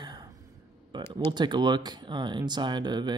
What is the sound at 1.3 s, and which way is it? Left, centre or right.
Speech, centre.